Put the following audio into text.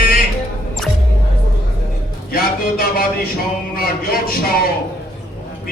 জাতীয়তাবাদী সমমনা জোট সহ।